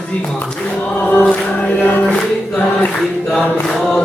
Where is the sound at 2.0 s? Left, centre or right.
Left.